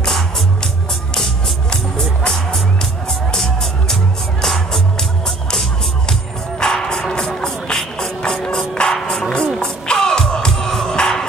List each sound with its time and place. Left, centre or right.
1.1 s music: centre
6.6 s music: centre